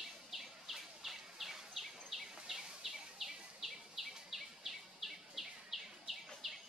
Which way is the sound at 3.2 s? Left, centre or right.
Centre.